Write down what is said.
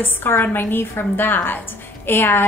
A scar on my knee from that. And